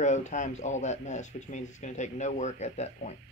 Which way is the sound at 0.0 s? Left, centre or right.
Left.